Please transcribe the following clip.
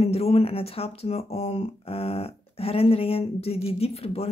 Mijn dromen en het helpt me om herinneringen die diep verborgen.